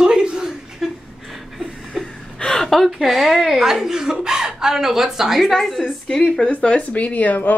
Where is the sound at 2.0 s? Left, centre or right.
Centre.